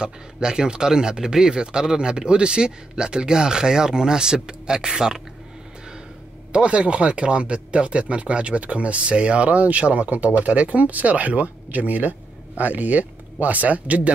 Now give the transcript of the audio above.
لكن لما تقارنها بالبريفيا وتقارنها بالاوديسي لا، تلقاها خيار مناسب أكثر. طولت عليكم اخواني الكرام بالتغطية، أتمنى تكون عجبتكم السيارة، ان شاء الله ما أكون طولت عليكم. سيارة حلوة جميلة عائلية واسعة جدا.